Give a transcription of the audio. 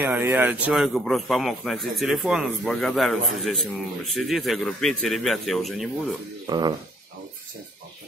Я человеку просто помог найти телефон, с благодарностью здесь ему сидит. Я говорю, пейте, ребят, я уже не буду. Ага.